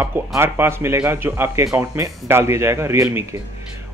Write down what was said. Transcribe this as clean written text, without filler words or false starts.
आपको आर पास मिलेगा जो आपके अकाउंट में डाल दिया जाएगा रियलमी के।